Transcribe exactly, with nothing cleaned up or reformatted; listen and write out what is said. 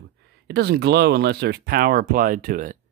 It doesn't glow unless there's power applied to it.